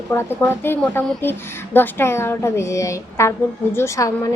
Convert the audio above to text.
করাতে করাতেই মোটামুটি 10টা 11টা বেজে যায়। তারপর পুজো মানে।